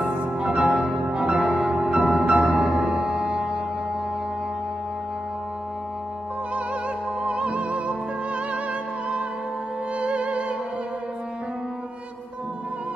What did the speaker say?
But how can I live?